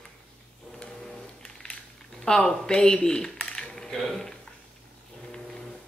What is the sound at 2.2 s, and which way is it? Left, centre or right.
Speech, centre.